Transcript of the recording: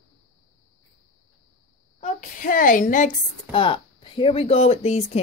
Okay, next up, here we go with these